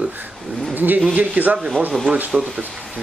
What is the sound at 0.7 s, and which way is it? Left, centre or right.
Speech, right.